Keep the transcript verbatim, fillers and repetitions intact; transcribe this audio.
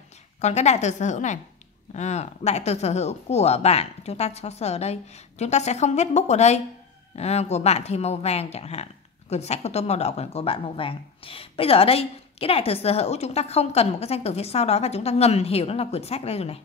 Còn cái đại từ sở hữu này, à, đại từ sở hữu của bạn chúng ta có sờ ở đây, chúng ta sẽ không viết book ở đây. À, của bạn thì màu vàng chẳng hạn, quyển sách của tôi màu đỏ, quyển của bạn màu vàng. Bây giờ ở đây cái đại từ sở hữu chúng ta không cần một cái danh từ phía sau đó và chúng ta ngầm hiểu nó là quyển sách đây rồi này.